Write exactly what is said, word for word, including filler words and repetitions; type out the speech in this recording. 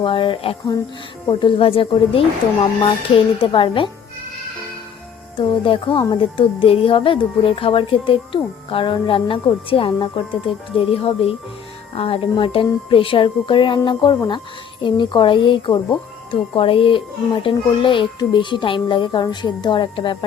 আর এখন পটল ভাজা করে দিই, তো মাম্মা খেয়ে নিতে পারবে। তো দেখো আমাদের তো দেরি হবে দুপুরের খাবার খেতে একটু, কারণ রান্না করছি, রান্না করতে তো একটু দেরি হবেই। আর মাটন প্রেশার কুকারে রান্না করব না, এমনি কড়াইয়েই করব। তো কড়াইয়ে মাটন করলে একটু বেশি টাইম লাগে, কারণ সেদ্ধ হওয়ার একটা ব্যাপার।